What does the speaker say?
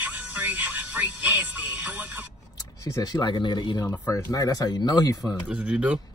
She said she like a nigga to eat it on the first night. That's how you know he fun. That's what you do?